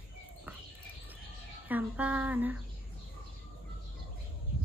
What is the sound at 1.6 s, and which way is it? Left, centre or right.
Speech, centre.